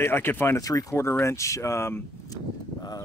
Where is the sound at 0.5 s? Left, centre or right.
Left.